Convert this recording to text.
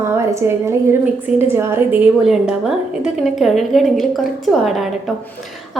മാവ് അരച്ച് കഴിഞ്ഞാൽ ഈ ഒരു മിക്സീന്റെ ജാറ് ഇതേപോലെ ഉണ്ടാവുക. ഇതിങ്ങനെ കഴുകണമെങ്കിൽ കുറച്ച് പാടാണ് കേട്ടോ.